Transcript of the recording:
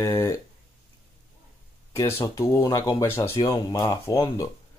Que sostuvo una conversación más a fondo.